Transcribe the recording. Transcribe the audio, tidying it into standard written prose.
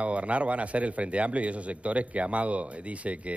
A gobernar van a ser el Frente Amplio y esos sectores que Amado dice que